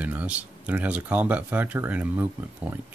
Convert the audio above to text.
Than us. Then it has a combat factor and a movement point.